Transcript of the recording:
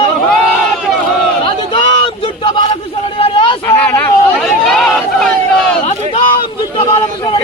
సాధిద్దాం జిట్టా బాలకృష్ణారెడ్డి గారి ఆశయాలను. సాధిద్దాం జిట్టా బాలకృష్ణారెడ్డి.